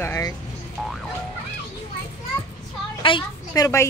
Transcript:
Ay, pero by